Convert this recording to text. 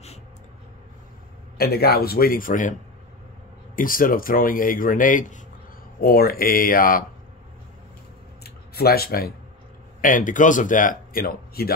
And the guy was waiting for him instead of throwing a grenade or a flashbang. And because of that, you know, he died.